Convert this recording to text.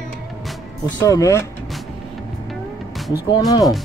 What's up, man? What's going on?